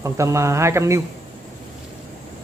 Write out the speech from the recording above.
Khoảng tầm 200 ml.